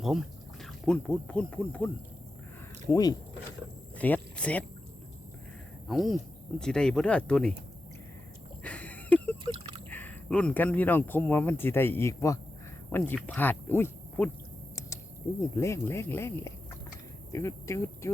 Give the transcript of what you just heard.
ผม พุ่นพุ่นพุ่นพุ่นพุ่น อุ้ย เสร็จเสร็จ เอามันสิได้บ่เด้อตัวนี้ รุ่นกันพี่น้องผมว่ามันสิได้อีกบ่ มันสิพลาดอุ้ยพุ่น อู้แรงแรงแรงแรง จืดจืดจืด